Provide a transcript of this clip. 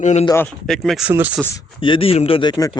Önünde al. Ekmek sınırsız. 7-24 ekmek var.